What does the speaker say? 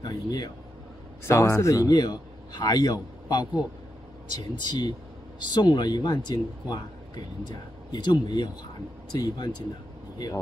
的营业额，3万4的营业额还有包括前期送了1万斤瓜给人家，也就没有含这1万斤的营业额。